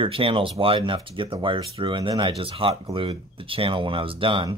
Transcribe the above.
Your channel's wide enough to get the wires through, and then I just hot glued the channel when I was done.